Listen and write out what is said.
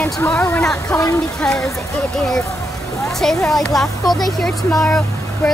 And tomorrow we're not coming because today's our like last full day here. Tomorrow we're